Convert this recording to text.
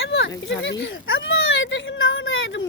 এক ভাবি।